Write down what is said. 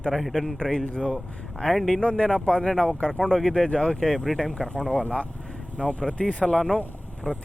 ಥರ hidden ಟ್ರೈಲ್ಸು. And ಇನ್ನೊಂದೇನಪ್ಪ ಅಂದರೆ, ನಾವು ಕರ್ಕೊಂಡೋಗಿದ್ದೆ ಜಾಗಕ್ಕೆ ಎವ್ರಿ ಟೈಮ್ ಕರ್ಕೊಂಡು ಹೋಗಲ್ಲ ನಾವು. ಪ್ರತಿ ಸಲನೂ ಪ್ರತಿ.